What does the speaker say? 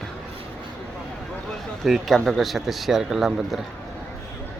তো এই আপনাদের সাথে শেয়ার করলাম বন্ধুরা।